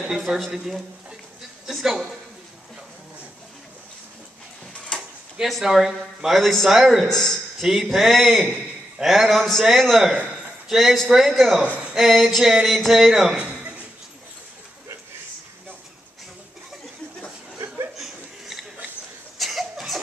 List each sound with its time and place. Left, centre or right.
0.3 s speech: centre
1.7 s a sound: centre
4.9 s drawer open or close: centre
5.4 s a man's voice: centre
7.1 s a man's voice: centre
7.6 s a man's voice: centre
13.4 s a sound: right
17.9 s chuckle: centre
19.3 s a sound: centre